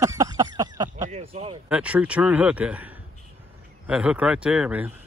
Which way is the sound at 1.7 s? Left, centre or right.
Centre.